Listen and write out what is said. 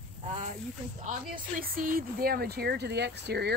You can obviously see the damage here to the exterior.